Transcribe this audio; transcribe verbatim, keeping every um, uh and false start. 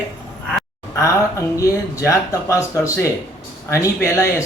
આ અંગે જાત તપાસ કરશે. આની પહેલાં.